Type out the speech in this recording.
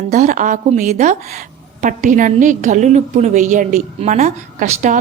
మందార ఆకు మీద పట్టినన్ని గల్లులుప్పును వెయ్యండి. మన కష్టాలు.